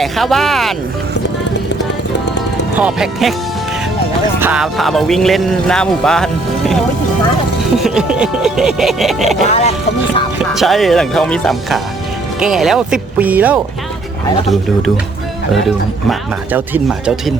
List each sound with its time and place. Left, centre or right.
0.0 s speech: centre
2.7 s speech: centre
4.4 s speech: centre
7.8 s speech: centre
9.5 s speech: left
10.5 s speech: centre
16.0 s speech: centre